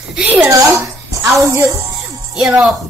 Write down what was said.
You know, I was just, you know.